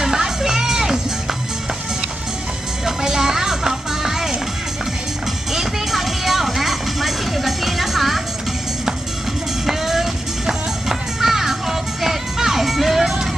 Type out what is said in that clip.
Marching จบไปแล้วต่อไป Easy ครั้งเดียวและ marching อยู่กับที่นะคะ1 5 6 7ไป1